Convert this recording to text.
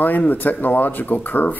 The technological curve.